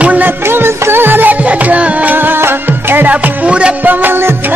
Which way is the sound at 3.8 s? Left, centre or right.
Right.